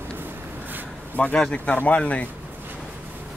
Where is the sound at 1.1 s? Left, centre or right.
Left.